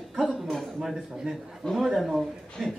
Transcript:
家族の生まれですからね、今までね。